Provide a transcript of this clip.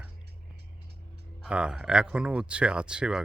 হ্যাঁ, এখনো উচ্ছে আছে।